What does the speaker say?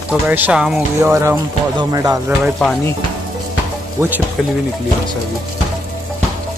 तो गाइस शाम हो गई और हम पौधों में डाल रहे हैं भाई पानी। वो छिपकली भी निकली वहाँ से अभी।